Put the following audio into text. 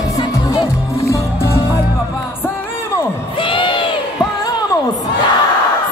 Ay, papá. ¡Seguimos! ¡Sí! ¡Paramos!